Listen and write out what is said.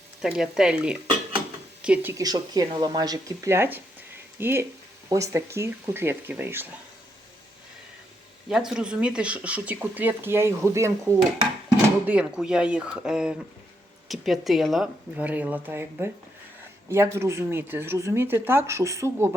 Тальятеллі тільки що кинула, майже киплять. І ось такі котлетки вийшли. Як зрозуміти, що ті котлетки, я їх годинку я їх кип'ятила, варила, так якби. Як зрозуміти? Зрозуміти так, що суго.